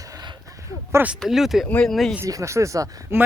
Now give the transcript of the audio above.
Просто люти, ми на їх знайшли за.